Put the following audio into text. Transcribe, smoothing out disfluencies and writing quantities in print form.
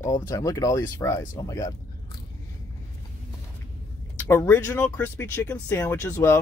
All the time. Look at all these fries. Oh my God. Original crispy chicken sandwich as well.